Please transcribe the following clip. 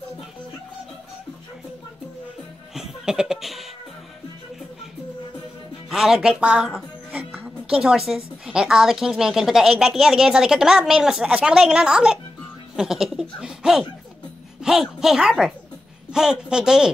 Had a great ball. All the king's horses and all the king's men couldn't put that egg back together again, so they cooked them up, made them a scrambled egg and an omelet. Hey, hey, hey, Harper. Hey, hey, Dave.